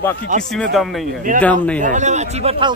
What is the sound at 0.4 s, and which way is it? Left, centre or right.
Speech, centre.